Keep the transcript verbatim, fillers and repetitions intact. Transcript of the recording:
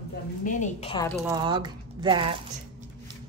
The mini catalog that